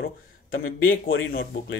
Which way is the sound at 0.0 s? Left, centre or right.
Left.